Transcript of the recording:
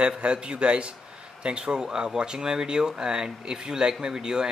Have helped you guys. Thanks for watching my video, and if you like my video.